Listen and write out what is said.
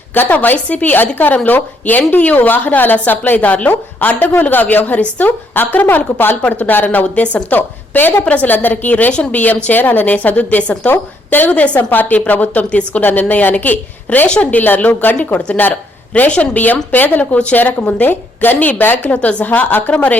గత వైసీపీ అధికారంలో ఎన్డీయూ వాహనాల సప్లైదారులు అడ్డగోలుగా వ్యవహరిస్తూ అక్రమాలకు పాల్పడుతున్నారన్న ఉద్దేశంతో పేద ప్రజలందరికీ రేషన్ బియ్యం చేరాలనే సదుద్దేశంతో తెలుగుదేశం పార్టీ ప్రభుత్వం తీసుకున్న నిర్ణయానికి రేషన్ డీలర్లు గండి కొడుతున్నారు. రేషన్ బియ్యం పేదలకు చేరకముందే గన్ని బ్యాగులతో సహా అక్రమ.